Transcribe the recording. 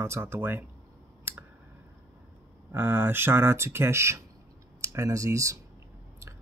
Outs out the way. Shout out to Kesh and Aziz.